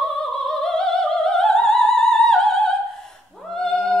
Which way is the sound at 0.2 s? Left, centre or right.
Centre.